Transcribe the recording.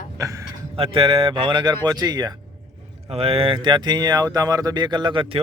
અત્યારે ભાવનગર પહોંચી ગયા. હવે ત્યાંથી અહીંયા આવતા અમારે તો 2 કલાક જ થયો.